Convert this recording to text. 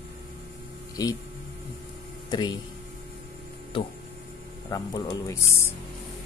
8 3 2. Rumble always.